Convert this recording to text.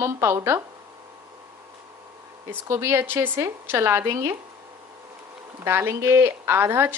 Powder. इसको भी अच्छे से चला देंगे। डालेंगे आधा